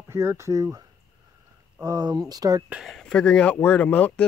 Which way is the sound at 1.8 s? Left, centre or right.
Right.